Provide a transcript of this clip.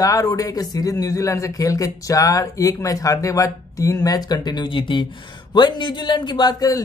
4 ODI के series New Zealand से खेल के 4-1 मैच हारने के बाद 3 मैच कंटिन्यू जीती। वही न्यूजीलैंड की बात करें,